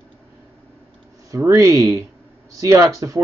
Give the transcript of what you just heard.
3. Seahawks to